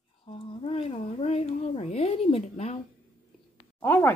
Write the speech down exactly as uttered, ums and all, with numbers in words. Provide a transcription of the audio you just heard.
All right, all right, all right. Any minute now. All right.